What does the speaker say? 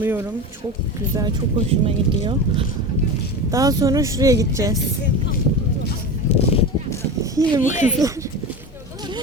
Çok güzel, çok hoşuma gidiyor. Daha sonra şuraya gideceğiz. Yine bu kızlar.